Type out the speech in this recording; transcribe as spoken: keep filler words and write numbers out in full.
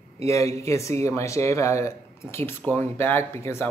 Yeah, you can see in my shave how it keeps growing back because I